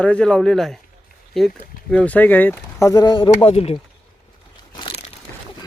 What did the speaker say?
जे लावलेलं आहे, एक व्यावसायिक आहेत. हा जरा रोप बाजूला ठेव.